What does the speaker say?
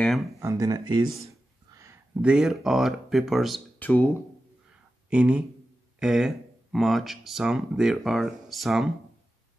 Am عندنا is. There are peppers too, any, a, much, some. There are some.